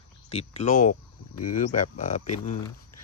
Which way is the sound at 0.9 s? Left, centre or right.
Left.